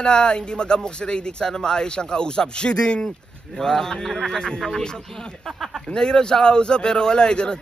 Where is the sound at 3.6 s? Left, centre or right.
Centre.